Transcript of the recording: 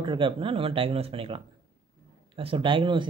இருக்குது அப்படின்னா நம்ம டயக்னோஸ் பண்ணிக்கலாம். So diagnosis.